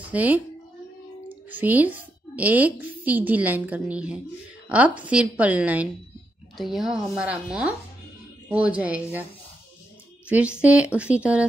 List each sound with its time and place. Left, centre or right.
0.1 s speech: centre
1.5 s a woman's voice: centre
10.2 s a woman's voice: centre